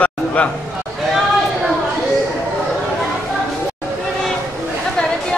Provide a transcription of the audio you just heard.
Vâng.